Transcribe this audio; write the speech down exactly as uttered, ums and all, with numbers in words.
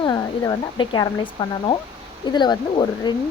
இதை வந்து அப்படியே கேரமலைஸ் பண்ணணும். இதில் வந்து ஒரு ரெண்டு.